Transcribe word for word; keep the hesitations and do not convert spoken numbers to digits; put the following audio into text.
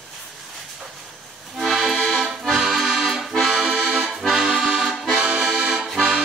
(no speech)